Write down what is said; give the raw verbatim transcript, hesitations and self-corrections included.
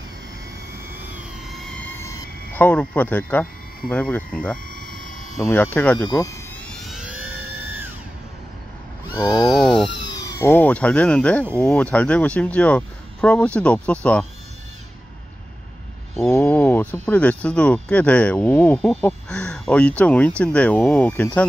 Power off가 될까? 한번 해보겠습니다. 너무 약해가지고. 오, 오, 잘 되는데? 오, 잘 되고 심지어 privacy도 없었어. 오, Split S도 꽤 돼. 오, 어, 이 점 오 인치인데, 오, 괜찮.